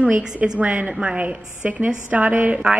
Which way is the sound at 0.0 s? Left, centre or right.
Right.